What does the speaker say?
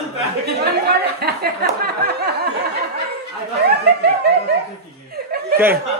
Okay.